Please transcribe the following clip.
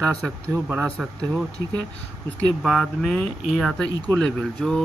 सकते हो, बढ़ा सकते हो, ठीक है। उसके बाद में ये आता है इको लेवल, जो।